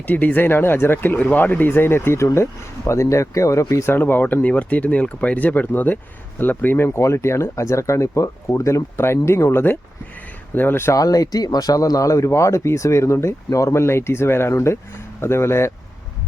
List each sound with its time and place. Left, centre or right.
0.1 s speech: left
3.9 s speech: left
10.9 s speech: left